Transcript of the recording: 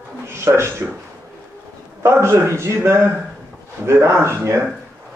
Sześciu. Także widzimy wyraźnie,